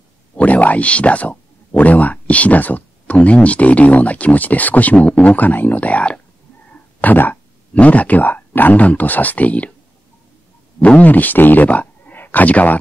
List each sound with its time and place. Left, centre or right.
0.4 s speech: centre
10.8 s speech: centre